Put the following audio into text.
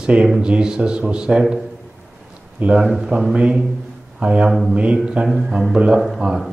Same Jesus who said, "Learn from me, I am meek and humble of heart."